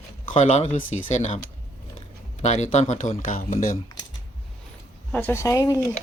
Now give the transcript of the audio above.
คอยล์ร้อนก็คือ4เส้นนะครับ ลาย neutral control ground เหมือนเดิม เราจะใช้